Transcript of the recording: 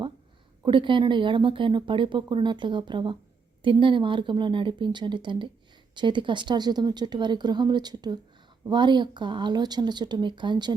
కుడికైనను ఎడమకైనా పడిపోకున్నట్లుగా ప్రభా తిన్నని మార్గంలో నడిపించండి తండ్రి. చేతి కష్టార్జితము చుట్టూ, వారి గృహముల చుట్టూ, వారి యొక్క ఆలోచనల చుట్టూ మీ కంచె.